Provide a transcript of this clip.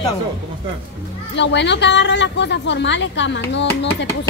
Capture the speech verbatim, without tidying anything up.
¿Cómo estás? Lo bueno es que agarró las cosas formales, cama. No, no se puso.